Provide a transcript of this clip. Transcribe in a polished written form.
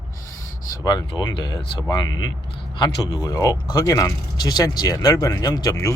서반은 좋은데 서반 한 촉이고요. 크기는 7cm에 넓이는 0.6.